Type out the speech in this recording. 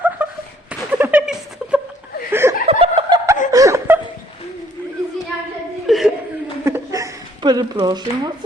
Перепрошуємо.